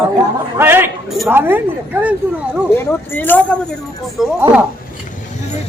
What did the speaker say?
స్వామి, మీరు ఎక్కడ వెళ్తున్నారు? నేను త్రిలోకము తిరుగుకుంటూ.